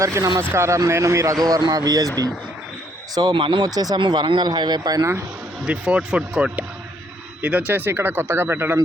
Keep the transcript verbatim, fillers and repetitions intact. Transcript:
అందరికీ నమస్కారం. నేను మీ రఘువర్మ విఎస్బి. సో మనం వచ్చేసాము వరంగల్ హైవే పైన the fort food court. ఇది వచ్చేసి ఇక్కడ కొత్తగా పెట్టడం.